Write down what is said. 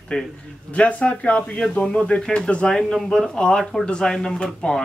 जैसा कि आप ये दोनों देखें, डिज़ाइन नंबर 8 और डिज़ाइन नंबर 5।